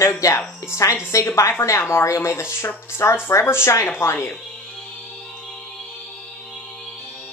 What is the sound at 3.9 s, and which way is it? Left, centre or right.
Speech, left.